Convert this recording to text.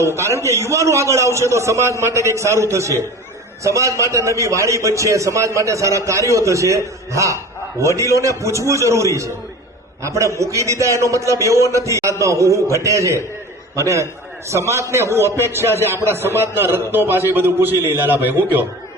કારણ કે યુવાનો આગળ આવશે તો સમાજ માટે કંઈક સારું થશે, સમાજ માટે નવી વાડી બનશે, સમાજ માટે સારા કાર્યો થશે. હા, વડીલોને પૂછવું જરૂરી છે. આપણે મૂકી દીધા એનો મતલબ એવો નથી સમાજમાં હું હું ઘટે છે અને સમાજને હું અપેક્ષા છે. આપણા સમાજના રત્નો પાસે બધું પૂછી લઈ. લાલાભાઈ, હું કયો?